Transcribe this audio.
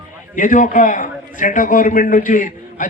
ఏదో ఒక central government నుంచి.